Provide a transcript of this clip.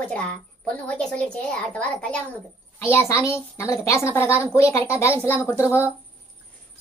போச்சுடா. பொண்ணு ஓகே சொல்லிடுச்சு, அடுத்த வாரம் கல்யாணம் உனக்கு. ஐயா சாமி, நம்மளுக்கு பேசின பிரகாரம் கூலியை கரெக்டா பேலன்ஸ் இல்லாம கொடுத்துருங்க.